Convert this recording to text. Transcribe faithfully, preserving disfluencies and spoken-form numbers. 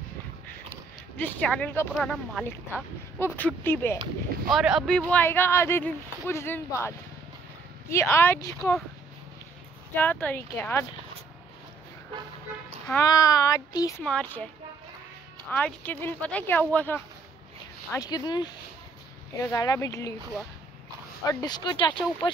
जिस चैनल का पुराना मालिक था वो अब छुट्टी पे है और अभी वो आएगा आधे दिन, कुछ दिन बाद। कि आज को क्या तारीख है आज? हाँ, आज तीस मार्च है। आज के दिन पता है क्या हुआ था? आज के दिन मेरा गाना भी डिलीट हुआ और डिस्को चाचा ऊपर।